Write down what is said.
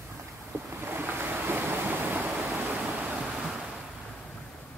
(no speech)